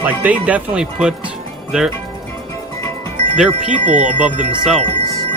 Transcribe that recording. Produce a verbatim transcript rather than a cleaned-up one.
Like, they definitely put their, their people above themselves.